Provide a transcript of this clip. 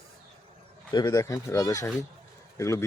পেঁপে দেখেন রাজাশাহী, এগুলো।